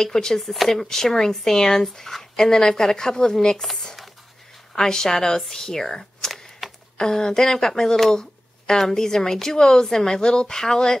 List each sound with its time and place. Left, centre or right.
0.0 s a woman's voice: centre
0.4 s a woman's voice: centre; by 3.3 s left
3.6 s a woman's voice: centre
6.6 s a sound: centre
7.0 s a woman's voice: left